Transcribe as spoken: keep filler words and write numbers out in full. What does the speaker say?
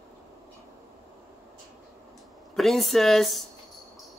Princess.